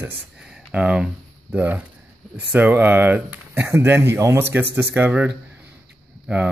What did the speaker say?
This. So then he almost gets discovered.